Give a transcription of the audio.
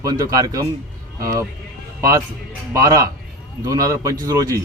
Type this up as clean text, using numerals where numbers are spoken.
पण तो कार्यक्रम 5/12/2025 रोजी.